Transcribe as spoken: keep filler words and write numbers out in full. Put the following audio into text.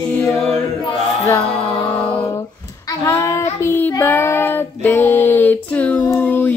Rao. Happy birthday to.